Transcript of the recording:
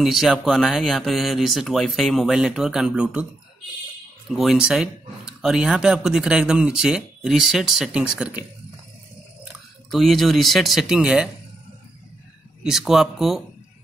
नीचे आपको आना है, यहाँ पे है reset WiFi mobile network and Bluetooth, go inside. और यहाँ पे आपको दिख रहा है एकदम नीचे रीसेट सेटिंग्स करके। तो ये जो रीसेट सेटिंग है इसको आपको